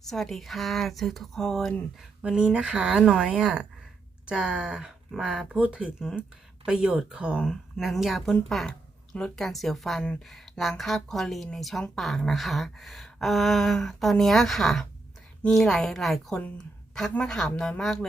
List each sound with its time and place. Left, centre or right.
0.0 s speech: centre
2.5 s a woman's voice: centre
7.4 s speech: centre
9.4 s speech: centre